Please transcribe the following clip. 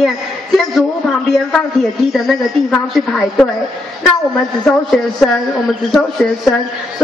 建筑物旁边放铁梯的那个地方去排队。那我们只收学生，我们只收学生。